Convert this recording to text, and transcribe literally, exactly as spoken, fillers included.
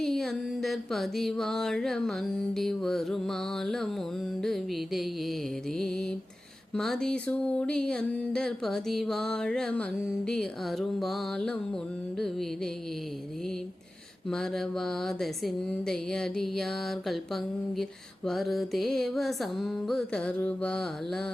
அந்தர் பதிவாழ மண்டி வருமாலம் உண்டு விடையேறி. மதிசூடி அந்தர் பதிவாழ மண்டி அரும்பாலம் உண்டு விடையேறி. மறவாத சிந்தை அடியார்கள் பங்கில் வருதேவ சம்பு தருபாலா.